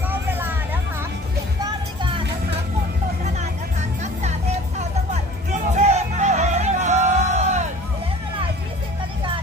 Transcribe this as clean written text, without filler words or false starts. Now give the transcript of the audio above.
ก็เวลานะคะ19นาฬิกานะคะคุณนนทนันท์นะคะนักจ่าเทพชาวจังหวัดกรุงเทพมหานครและเวลา 20นาฬิกา